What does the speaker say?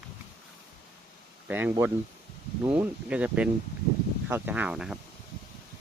แปลงบน นู้นก็จะเป็น ข้าวเจ้านะครับ